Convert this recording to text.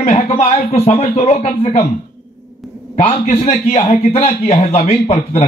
महकमा है उसको समझ तो लो कम से कम। काम किसने किया है, कितना किया है, जमीन पर कितना।